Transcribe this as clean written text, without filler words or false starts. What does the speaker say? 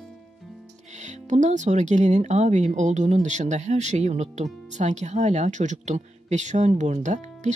Bundan sonra gelenin ağabeyim olduğunun dışında her şeyi unuttum. Sanki hala çocuktum ve Schönbrun'da bir